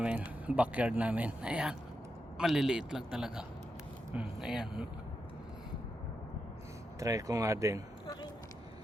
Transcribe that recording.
Backyard namin. Ayan. Maliliit lang talaga. Ayan. Try ko nga din. Akin.